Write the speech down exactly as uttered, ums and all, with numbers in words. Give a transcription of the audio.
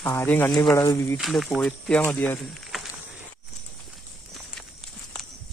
ആരെയും കണ്ണിപ്പെടാതെ വീട്ടിൽ പോയെത്തിയാ മതിയായിരുന്നു.